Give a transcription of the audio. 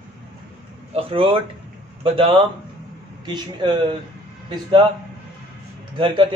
अखरोट, बादाम, पिस्ता घर का।